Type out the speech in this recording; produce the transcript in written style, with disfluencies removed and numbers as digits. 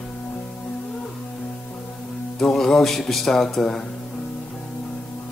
Doornroosje bestaat.